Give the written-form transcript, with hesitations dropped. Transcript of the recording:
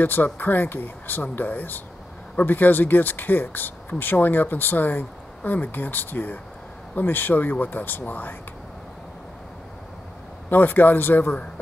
Gets up cranky some days, or because he gets kicks from showing up and saying, I'm against you. Let me show you what that's like. Now, if God is ever